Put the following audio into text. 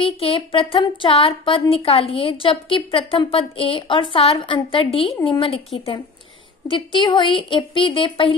के प्रथम चार पद निकालिए, जबकि प्रथम पद A और सार्व अंतर D निम्नलिखित है। ਦਿੱਤੀ ਹੋਈ AP ਦੇ।